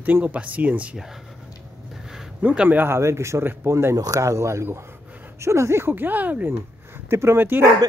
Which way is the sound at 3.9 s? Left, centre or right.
Right.